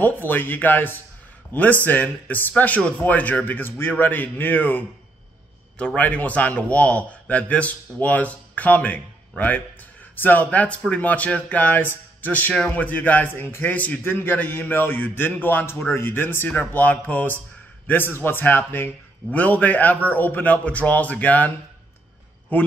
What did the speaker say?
Hopefully you guys listen, especially with Voyager, because we already knew the writing was on the wall that this was coming, right? So that's pretty much it, guys. Just sharing with you guys in case you didn't get an email, you didn't go on Twitter, you didn't see their blog post. This is what's happening. Will they ever open up withdrawals again? Who